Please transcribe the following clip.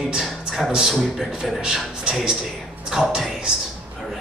It's kind of a sweet big finish. It's tasty. It's called Taste.